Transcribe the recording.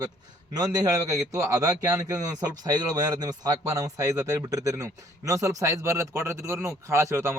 ಇನ್ನೊಂದೇನು ಹೇಳಬೇಕಾಗಿತ್ತು, ಅದ ಕ್ಯಾನ್ ಒಂದು ಸ್ವಲ್ಪ ಸೈಜ್ ಒಳಗೆ ಬಂದಿರತ್ತೆ, ನಿಮ್ಗೆ ಸಾಕಪ್ಪ ನಮ್ಮ ಸೈಜ್ ಅಂತ ಹೇಳಿ ಬಿಟ್ಟಿರ್ತೀರಿ ನೀವು. ಇನ್ನೊಂದು ಸ್ವಲ್ಪ ಸೈಜ್ ಬರ್ಲತ್ ಕೊಟ್ರೆ ತಿರ್ಗೋರು ನೀವು ಕಾಳ ಹೇಳ್ತಾ.